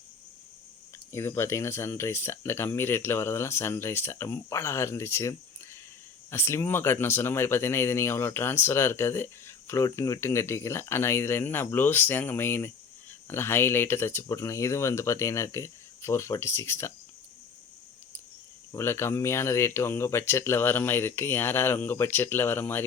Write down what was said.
இது பார்த்தீங்கன்னா சன்ரைஸ் தான். இந்த கம்மி ரேட்டில் வரதெல்லாம் சன்ரைஸ் தான். ரொம்ப அழகாக இருந்துச்சு. ஸ்லிம்மாக கட்டணும் சொன்ன மாதிரி பார்த்தீங்கன்னா இது நீங்கள் அவ்வளோ ட்ரான்ஸ்ஃபராக இருக்காது, ஃப்ளோட்டுன்னு விட்டும் கட்டிக்கலாம். ஆனால் இதில் என்ன ப்ளவுஸ் தாங்க மெயின். நல்லா ஹைலைட்டாக தைச்சி போட்டுருந்தேன். இது வந்து பார்த்தீங்கன்னா இருக்குது 446 தான். இவ்வளோ கம்மியான ரேட்டு உங்கள் பட்ஜெட்டில் வர மாதிரி இருக்குது. யார் யார் உங்கள் பட்ஜெட்டில் வர மாதிரி.